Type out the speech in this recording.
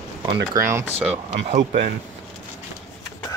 on the ground. So I'm hoping.